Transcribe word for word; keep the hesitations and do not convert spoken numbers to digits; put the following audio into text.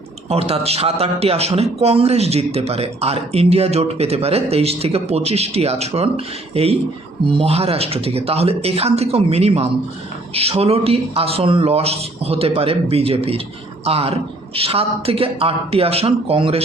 অর্থাৎ সাত আটটি আসনে কংগ্রেস জিততে পারে, আর ইন্ডিয়া জোট পেতে পারে তেইশ থেকে পঁচিশটি আসন এই মহারাষ্ট্র থেকে। তাহলে এখান থেকেও মিনিমাম ষোলোটি আসন লস হতে পারে বিজেপির, আর সাত থেকে আটটি আসন কংগ্রেস।